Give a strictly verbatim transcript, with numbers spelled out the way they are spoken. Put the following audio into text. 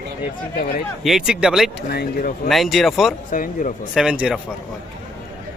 Eight six double eight. Eight six double eight. Nine zero four. Nine zero four. Seven zero four. Seven zero four, okay.